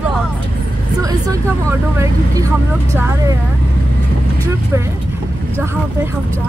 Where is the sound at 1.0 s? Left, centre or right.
Centre.